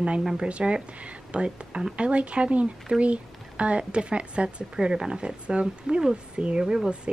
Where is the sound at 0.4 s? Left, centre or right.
Right.